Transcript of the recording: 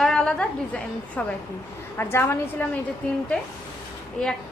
আলাদা, ডিজাইন সব একই। আর জামা নিয়েছিলাম এই যে তিনটে, এই।